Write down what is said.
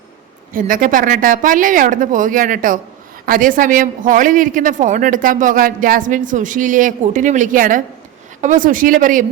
എന്നൊക്കെ പറഞ്ഞിട്ട് പല്ലവി അവിടുന്ന് പോവുകയാണ് കേട്ടോ. അതേസമയം ഹാളിലിരിക്കുന്ന ഫോൺ എടുക്കാൻ പോകാൻ ജാസ്മിൻ സുശീലയെ കൂട്ടിന് വിളിക്കുകയാണ്. അപ്പോൾ സുശീല പറയും,